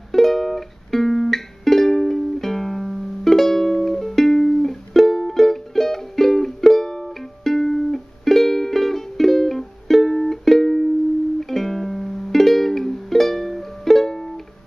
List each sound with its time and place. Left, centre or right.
0.1 s music: centre